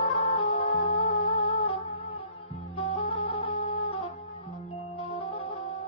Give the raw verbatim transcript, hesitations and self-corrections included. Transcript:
(no speech)